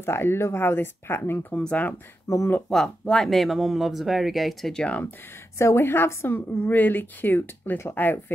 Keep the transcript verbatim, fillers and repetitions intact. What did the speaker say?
That. I love how this patterning comes out. Mum, well, like me, my mum loves a variegated yarn. So we have some really cute little outfits.